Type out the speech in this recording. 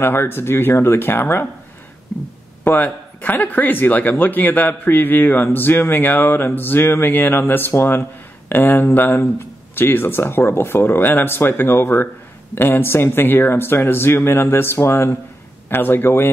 Of hard to do here under the camera, but kind of crazy. Like, I'm looking at that preview, I'm zooming out, I'm zooming in on this one, and I'm, geez, that's a horrible photo. And I'm swiping over, and same thing here, I'm starting to zoom in on this one as I go in.